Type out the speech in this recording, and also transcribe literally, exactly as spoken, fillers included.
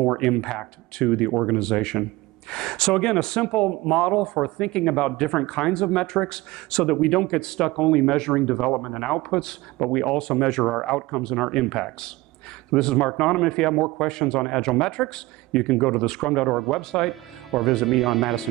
More impact to the organization. So again, a simple model for thinking about different kinds of metrics so that we don't get stuck only measuring development and outputs, but we also measure our outcomes and our impacts. So this is Mark Nonaman. If you have more questions on Agile metrics, you can go to the scrum dot org website or visit me on Madison.